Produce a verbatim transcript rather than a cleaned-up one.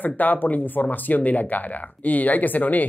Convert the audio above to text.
Afectada por la información de la cara. Y hay que ser honesto.